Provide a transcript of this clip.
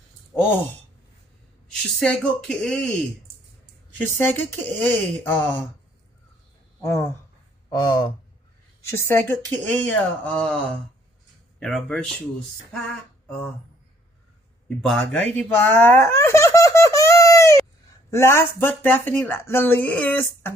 Oh. Shisego KA. Shisego KA. Oh. Oh. Oh. Shisego KA. Oh. Rubber shoes. Pa. Oh. Ibagay, di ba? Last but definitely not the least, ang